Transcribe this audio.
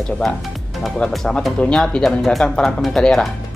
Coba lakukan bersama, tentunya tidak meninggalkan peran pemerintah daerah.